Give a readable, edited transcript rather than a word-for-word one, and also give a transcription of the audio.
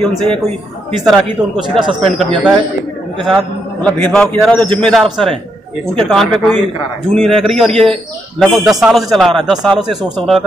उनसे कोई किस तरह की, तो उनको सीधा सस्पेंड कर दिया जाता है। उनके साथ मतलब भेदभाव किया जा रहा है। जो जिम्मेदार अफसर हैं उनके काम पे कोई जू नहीं रह रही और ये लगभग 10 सालों से चला आ रहा है, 10 सालों से सोर्स हो रहा है।